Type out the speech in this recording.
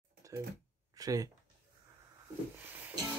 2, 3.